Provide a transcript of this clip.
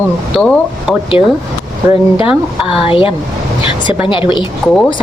Untuk order rendang ayam sebanyak 2 ekor.